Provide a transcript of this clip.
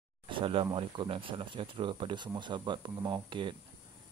Assalamualaikum dan salam sejahtera pada semua sahabat penggemar orkid.